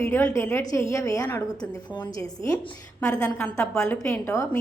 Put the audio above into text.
వీడియోలు డిలీట్ చెయ్యవే అని అడుగుతుంది ఫోన్ చేసి. మరి దానికి అంత బలుపు ఏంటో.